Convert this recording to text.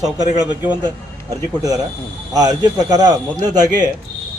ಸೌಕರ್ಯಗಳ ಬಗ್ಗೆ ಒಂದು ಅರ್ಜಿ ಕೊಟ್ಟಿದ್ದಾರೆ. ಆ ಅರ್ಜಿ ಪ್ರಕಾರ ಮೊದಲನೇದಾಗಿ.